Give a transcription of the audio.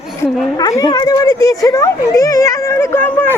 আমি আমাদের বাড়ি দিয়েছিলাম, দিয়ে আমাদের বাড়ি কম।